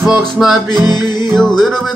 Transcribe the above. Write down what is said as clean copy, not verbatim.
Folks might be a little bit.